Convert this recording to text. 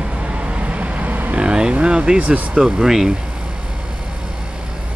All right, well, these are still green.